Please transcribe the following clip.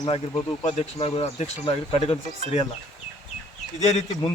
ಆಗಿರ್ಬೋದು, ಉಪಾಧ್ಯಕ್ಷರಾಗಿರ್ಬೋದು, ಅಧ್ಯಕ್ಷರನ್ನಾಗಿರ್ಬೋದು ಕಡೆಗಣಿಸೋದು ಸರಿಯಲ್ಲ. ಇದೇ ರೀತಿ ಮುಂದೆ.